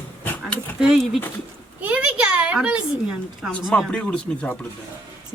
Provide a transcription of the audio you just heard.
அடுத்து இவிக்கு. அடுத்து சும்மா அப்படியே குடிசுமி சாப்பிடுது.